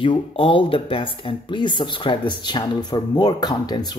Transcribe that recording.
You all the best, and please subscribe this channel for more contents.